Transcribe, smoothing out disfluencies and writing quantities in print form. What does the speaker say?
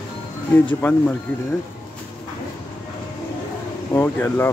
ये जापानी मार्केट है। ओके, अल्लाह।